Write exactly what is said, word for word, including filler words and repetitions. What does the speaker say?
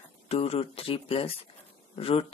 two root three plus root.